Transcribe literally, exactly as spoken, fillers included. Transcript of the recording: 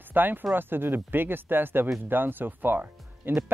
It's time for us to do the biggest test that we've done so far. In the